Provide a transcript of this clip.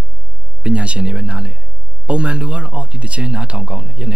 ပညာရှင်တွေပဲနားလည်တယ်။ပုံမှန်လူကတော့အော်ဒီသီချင်းနားထောင်ကောင်းတယ်။